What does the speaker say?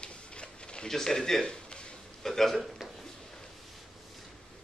We just said it did, but does it?